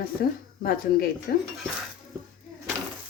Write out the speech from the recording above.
असं भाजून घ्यायचं.